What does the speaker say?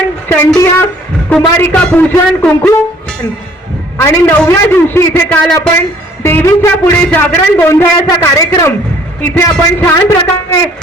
चंडिया, कुमारिका पूजन, कुंकुम आणि नवव्या दिवशी इथे काल आपण देवीच्या पुढे जागरण गोंधळाचा कार्यक्रम इथे आपण छान प्रकारे.